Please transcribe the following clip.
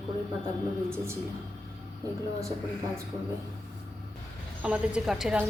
করে পাতাগুলো বেঁচেছিল, এগুলো আশা করি কাজ করবে। আমাদের যে কাঠের।